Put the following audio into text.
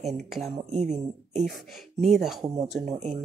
and glamour, even if neither Kgomotso nor any